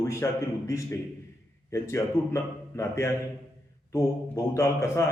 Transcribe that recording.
भविष्यातील उद्दिष्टे यांचे अतूट नाते आहे. तो बहुताल कसा?